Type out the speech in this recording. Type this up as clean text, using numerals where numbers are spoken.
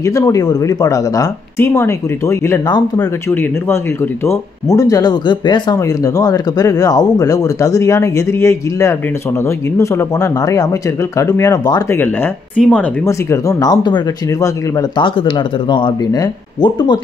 இதனுடைய ஒரு வெளிப்பாடாக தான் சீமானை குறித்தோ இல்ல நாம் தமிழர் கட்சியுடைய நிர்வாகிகள் குறித்தோ முடிஞ்ச அளவுக்கு பேசாம இருந்ததும், அதற்கு பிறகு அவங்கள ஒரு தகுதியான எதிரியே இல்லை அப்படின்னு சொன்னதும், இன்னும் சொல்ல போனா நிறைய அமைச்சர்கள் கடுமையான வார்த்தைகள்ல சீமானை விமர்சிக்கிறதும், நாம் தமிழர் கட்சி நிர்வாகிகள் மேல தாக்குதல் நடத்துறதும் அப்படின்னு ஒட்டுமொத்த